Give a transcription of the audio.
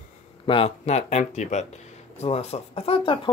Well, not empty, but there's a lot of stuff. I thought that